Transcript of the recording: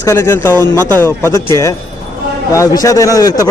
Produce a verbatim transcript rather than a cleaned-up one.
ಕಾಲೇಜಲ್ಲಿ ತಾವು ಒಂದು ಮಾತು ಪದಕ್ಕೆ ಆ ವಿಷಾದ ಏನಾದ್ರು ವ್ಯಕ್ತಪಡಿಸ್ತೀರಾ?